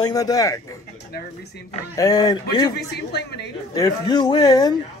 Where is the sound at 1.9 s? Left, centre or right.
Centre.